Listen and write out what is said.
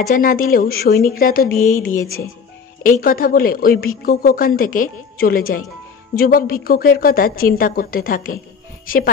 রাজা না দিলেও সৈনিকরা তো দিয়েই দিয়েছে। এই কথা বলে ওই ভিক্ষুক ওখান থেকে চলে যায়। যুবক ভিক্ষুকের কথা চিন্তা করতে থাকে। সে।